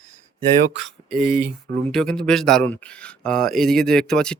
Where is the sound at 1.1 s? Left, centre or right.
Centre.